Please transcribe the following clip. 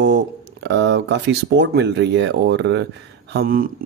काफ़ी सपोर्ट मिल रही है और हम।